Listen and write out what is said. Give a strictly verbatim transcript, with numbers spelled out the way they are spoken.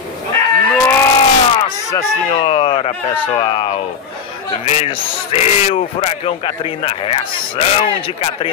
Nossa Senhora, pessoal! Venceu o Furacão Katrina, reação de Katrina.